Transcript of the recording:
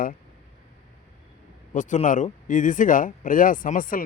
వస్తున్నారు. ఈ దిశగా ప్రజా సమస్యలను.